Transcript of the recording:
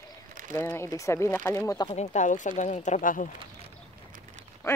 Ganun ang ibig sabihin. Nakalimutan ko din tawag sa ganung trabaho.